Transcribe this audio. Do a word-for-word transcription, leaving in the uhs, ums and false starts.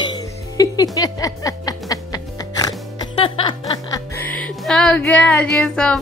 Oh God, you're so